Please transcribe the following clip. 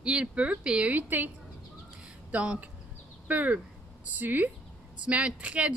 Il peut, P-E-U-T. Donc, peux-tu, tu mets un trait.